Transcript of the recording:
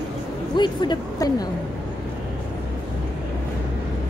Wait for the no.